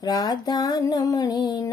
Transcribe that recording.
Radha નમણી.